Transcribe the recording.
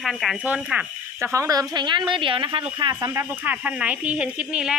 ผ่านการชนค่ะเจ้าของเดิมใช้งานมือเดียวนะคะ ลูกค้าสำหรับลูกค้าท่านไหนที่เห็นคลิปนี้แล้ว